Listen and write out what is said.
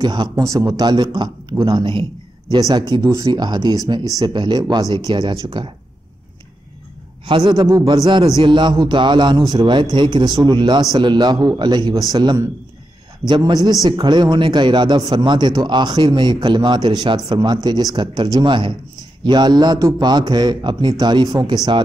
के हक़ों से मुताल्लिक़ा गुनाह नहीं, जैसा कि दूसरी अहादीस में इससे पहले वाज़ेह किया जा चुका है। हज़रत अबू बरज़ा रज़ी अल्लाह तआला अन्हु से रिवायत है कि रसूलुल्लाह सल्लल्लाहु अलैहि वसल्लम जब मजलिस से खड़े होने का इरादा फरमाते तो आखिर में ये कलिमात इरशाद फरमाते, जिसका तर्जुमा है, या अल्लाह तू पाक है अपनी तारीफ़ों के साथ।